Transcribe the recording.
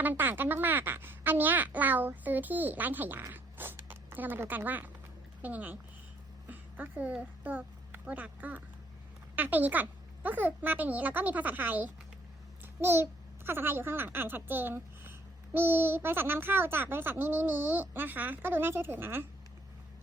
มันต่างกันมากๆอ่ะ อันเนี้ยเราซื้อที่ร้านขายยา เดี๋ยวเรามาดูกันว่าเป็นยังไง อ่ะก็คือตัว product ก็ อ่ะเป็นอย่างนี้ก่อน ก็คือมาเป็นอย่างนี้แล้วก็มีภาษาไทย มีภาษาไทยอยู่ข้างหลังอ่านชัดเจน มีบริษัทนำเข้าจากบริษัทนี้นี้นี้นะคะ ก็ดูน่าเชื่อถือนะ